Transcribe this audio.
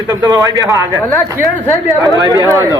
તમે વાય બેહો આગળ. અલા છેડ છે બે. ભાઈ બેહવાનો.